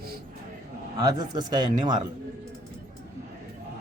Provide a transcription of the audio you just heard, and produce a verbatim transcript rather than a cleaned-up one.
आजच कसं काय यांनी मारलं?